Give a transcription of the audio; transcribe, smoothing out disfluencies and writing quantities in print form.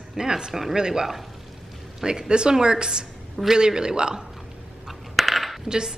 Now it's going really well. Like, this one works really, really well. Just